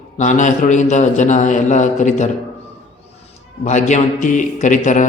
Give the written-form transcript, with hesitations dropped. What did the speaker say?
ನಾನಾ ಹೆಸರುಗಳಿಂದ ಜನ ಎಲ್ಲ ಕರೀತಾರೆ. ಭಾಗ್ಯವಂತಿ ಕರೀತಾರೆ.